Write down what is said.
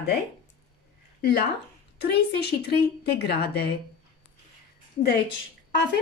La 33 de grade. Deci, avem